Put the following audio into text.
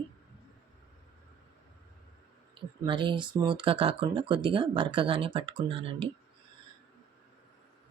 మరీ స్మూత్గా కాకుండా కొద్దిగా బరకగానే పట్టుకున్నానండి.